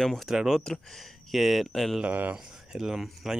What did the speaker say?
A mostrar otro que el año.